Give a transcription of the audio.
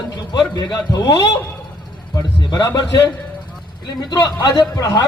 ઉપર ભેગા થવું પડશે. બરાબર છે? એટલે મિત્રો, આજે પ્રહાર.